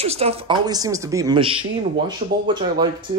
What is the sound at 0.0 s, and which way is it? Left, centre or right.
Speech, right.